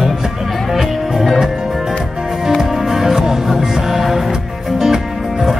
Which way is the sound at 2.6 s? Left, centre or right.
Centre.